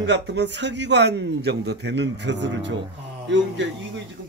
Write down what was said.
같으면 서기관 정도 되는 벼슬을 줘. 이거 지금.